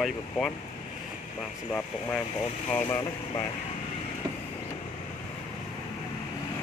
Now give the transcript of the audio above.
3ប្រព័ន្ធបាទសម្រាប់ពុកម៉ែបងប្អូនខលមកណាបាទ។